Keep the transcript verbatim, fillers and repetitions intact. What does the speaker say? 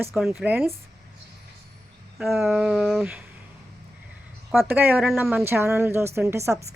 చేసుకోండి ఫ్రెండ్స్. కొత్తగా ఎవరన్నా మన ఛానల్ చూస్తుంటే సబ్స్క్రైబ్.